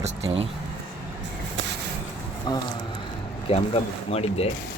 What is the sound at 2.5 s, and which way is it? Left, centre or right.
A man's voice, centre.